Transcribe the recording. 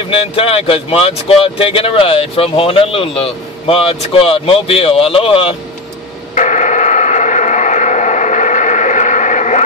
Evening time, cause Mod Squad taking a ride from Honolulu. Mod Squad Mobile, aloha.